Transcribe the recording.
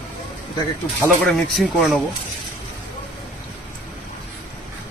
এটাকে একটু ভালো করে মিক্সিং করে নেবো।